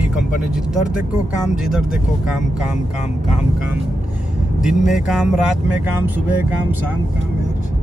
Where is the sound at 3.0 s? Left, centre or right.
Left.